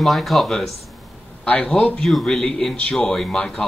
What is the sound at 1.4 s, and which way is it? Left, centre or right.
Speech, left.